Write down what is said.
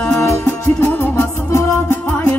Și tu nu m-a săturat, hai.